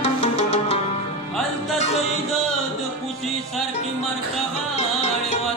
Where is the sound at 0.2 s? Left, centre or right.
Centre.